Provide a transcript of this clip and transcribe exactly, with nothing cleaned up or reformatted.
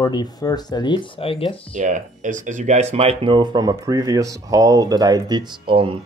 For the first Elite, I guess. Yeah, as, as you guys might know from a previous haul that I did on.